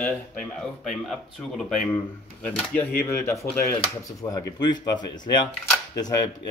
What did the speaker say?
Beim Abzug oder beim Revidierhebel der Vorteil, also ich habe sie vorher geprüft, Waffe ist leer, deshalb